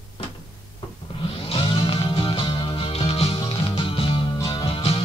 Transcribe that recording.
(no speech)